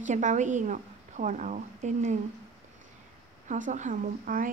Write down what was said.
ຂຽນປະໄວ້ອີກເນາະ, ຖອນເອົາ S1 ເຮົາຊອກຫາມຸມ I.